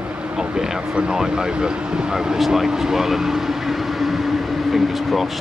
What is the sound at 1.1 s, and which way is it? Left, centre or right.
Speech, centre.